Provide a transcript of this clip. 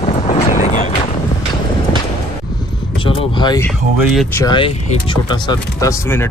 चलेंगे आगे। चलो भाई हो गई है चाय, एक छोटा सा 10 मिनट।